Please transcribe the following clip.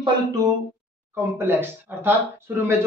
To complex, अर्थात शुरू में जो।